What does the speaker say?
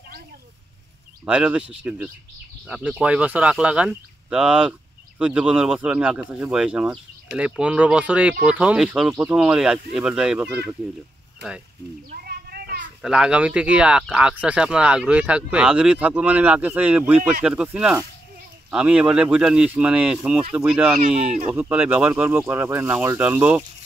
ভাইরাসে শেষ করে দিয়েছে। আপনি কয় বছর আখ লাগান? তা 14-15 বছর আমি আখের চাষের বয়স আমার। তাহলে এই 15 বছরে এই প্রথম? এই সর্বপ্রথম আমার এবার এবছরে ক্ষতি হলো। তাই? তাহলে আগামীতে কি আখ চাষে আপনার আগ্রহী থাকবে? আগ্রহী থাকবো মানে আমি আখের চাষে বই পরিষ্কার করছি না, আমি এবারে বইটা মানে সমস্ত বইটা আমি ওষুধপালায় ব্যবহার করবো, করার পরে নাঙল টানবো।